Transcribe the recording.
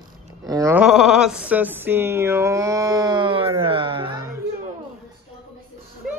Nossa Senhora!